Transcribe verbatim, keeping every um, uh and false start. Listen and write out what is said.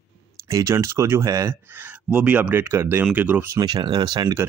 Agents को जो है वो भी अपडेट कर दें, उनके ग्रुप्स में सेंड कर।